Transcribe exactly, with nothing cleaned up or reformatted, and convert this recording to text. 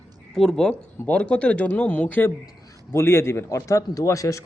পূর্বক বরকতের জন্য মুখে বলিয়ে দিবেন। অর্থাৎ দোয়া শেষ।